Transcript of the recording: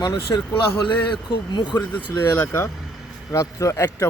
মানুষের কোলাহলে খুব মুখরিত ছিল এই এলাকা। রাত্র 1টা।